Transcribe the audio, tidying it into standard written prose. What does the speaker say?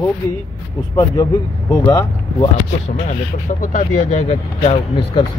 होगी, उस पर जो भी होगा वो आपको समय आने पर सब बता दिया जाएगा कि क्या निष्कर्ष।